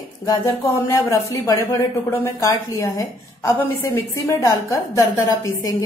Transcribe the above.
गाजर को हमने अब रफली बड़े बड़े टुकड़ों में काट लिया है। अब हम इसे मिक्सी में डालकर दरदरा पीसेंगे।